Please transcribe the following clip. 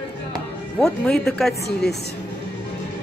Вот мы и докатились.